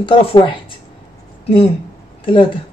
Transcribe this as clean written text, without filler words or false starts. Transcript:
طرف 1 2 3.